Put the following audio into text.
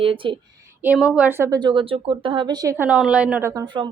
দিয়েছি। ইমো হোয়াটসঅ্যাপে যোগাযোগ করতে হবে, সেখানে online order confirm.